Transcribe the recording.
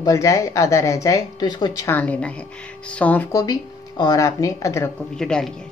उबल जाए, आधा रह जाए तो इसको छान लेना है, सौंफ को भी और आपने अदरक को भी जो डाली है।